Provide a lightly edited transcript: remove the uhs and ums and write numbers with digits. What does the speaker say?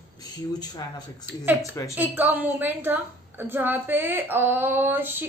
Huge fan of his expression. एक moment था जहाँ पे।